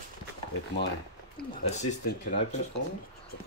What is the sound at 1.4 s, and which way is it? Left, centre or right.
Speech, left.